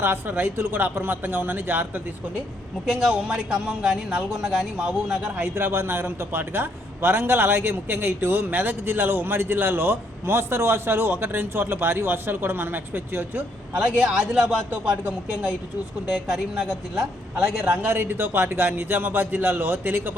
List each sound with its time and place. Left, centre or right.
0.0 s a man's voice: right
2.8 s a man's voice: centre
5.4 s a man's voice: right
13.7 s a man's voice: centre
16.0 s a man's voice: centre
17.7 s a man's voice: right